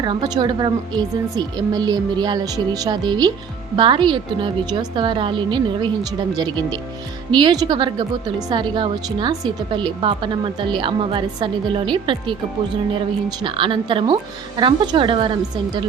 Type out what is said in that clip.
Rampachodavaram agency MLA మిరియాల శిరీషాదేవి భారీ ఎత్తున విజయోత్సవ ర్యాలీని నిర్వహించడం జరిగింది. నియోజకవర్గపు తొలిసారిగా వచ్చిన సీతపల్లి బాపనమ్మ తల్లి అమ్మవారి సన్నిధిలోని ప్రత్యేక పూజను నిర్వహించిన అనంతరము రంపచోడవరం సెంటర్.